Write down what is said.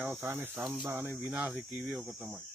අවසානයේ සන්ධානයේ විනාශ කිව්වේ ඔක තමයි.